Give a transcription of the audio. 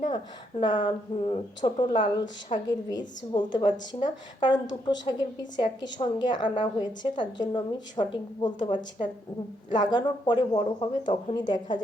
না না ছোট লাল শাকের বীজ বলতে পারছি না, কারণ দুটো শাকের বীজ একই সঙ্গে আনা হয়েছে, তার জন্য আমি সঠিক বলতে পারছি না। লাগানোর পরে বড় হবে তখনই দেখা যাবে।